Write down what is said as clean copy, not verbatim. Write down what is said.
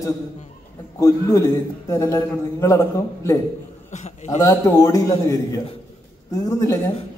കൊല്ലൂലേ എല്ലാരും കൂടെ, നിങ്ങളടക്കം അല്ലേ? അതാറ്റ് ഓടിയില്ലെന്ന് വിചാരിക്കുക, തീർന്നില്ല ഞാൻ.